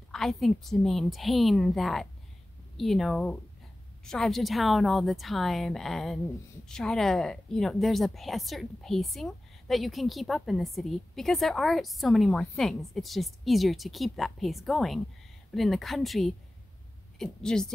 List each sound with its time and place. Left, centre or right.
0.1 s a woman's voice: centre